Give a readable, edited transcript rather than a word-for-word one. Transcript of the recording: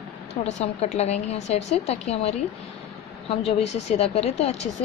थोड़ा सा हम कट लगाएंगे यहाँ साइड से, ताकि हम जब इसे सीधा करें तो अच्छे से।